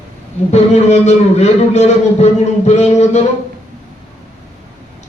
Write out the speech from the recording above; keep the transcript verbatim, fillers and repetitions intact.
ముప్పై మూడు వందలు రేటు ఉండాలి, ముప్పై మూడు ముప్పై నాలుగు వందలు.